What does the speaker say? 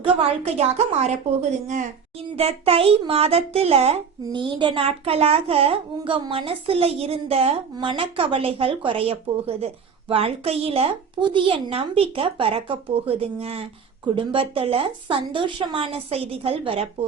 வாழ்க்கையாக மாறப்போகுதுங்க. இந்த தை மாதத்துல நீண்ட நாட்களாக உங்க மனசுல இருந்த மனக்கவலைகள் குறைய போகுது. வாழ்க்கையில புதிய நம்பிக்கை பறக்க போகுதுங்க. குடும்பத்துல சந்தோஷமான செய்திகள் வரப்போ.